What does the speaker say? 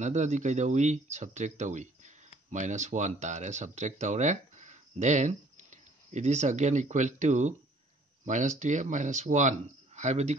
ꯅꯠꯇ꯭ꯔꯗꯤ ꯀꯩꯗꯧꯏ? ꯁꯕꯇ꯭ꯔꯦꯛ ꯇꯧꯏ. -1 ꯇꯥꯔꯦ, ꯁꯕꯇ꯭ꯔꯦꯛ ꯇꯧꯔꯦ. Then it is again equal to -12 minus 1 ꯍꯥꯏꯕꯗꯤ.